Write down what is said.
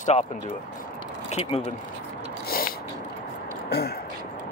Stop and do it. Keep moving.